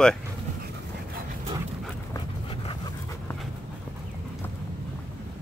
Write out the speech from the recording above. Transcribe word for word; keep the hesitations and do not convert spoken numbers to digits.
Way.